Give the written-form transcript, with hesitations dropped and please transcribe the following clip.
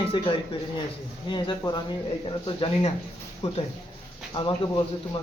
এসে গাড়ি করে নিয়ে আসে। নিয়ে আসার পর আমি এইখানে তো জানি না কোথায়, আমাকে বলছে তোমার।